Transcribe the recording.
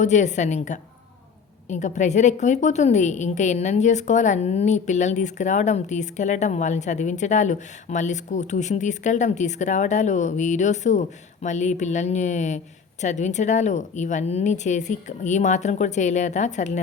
చేస్తాను. ఇంకా ఇంకా ప్రెషర్ ఎక్కువైపోతుంది. ఇంకా ఎన్నని చేసుకోవాలి అన్నీ, పిల్లల్ని తీసుకురావడం, తీసుకెళ్ళడం, వాళ్ళని చదివించడాలు, మళ్ళీ ట్యూషన్ తీసుకెళ్ళడం, తీసుకురావడాలు, వీడియోసు, మళ్ళీ పిల్లల్ని చదివించడాలు, ఇవన్నీ చేసి ఈ మాత్రం కూడా చేయలేదా? సరే.